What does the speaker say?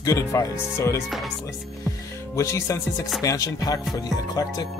Good advice, so it is priceless. Witchy Senses expansion pack for the eclectic